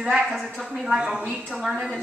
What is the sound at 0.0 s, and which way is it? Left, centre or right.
A woman's voice, centre.